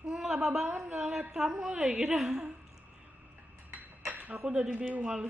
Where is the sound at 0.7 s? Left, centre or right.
Right.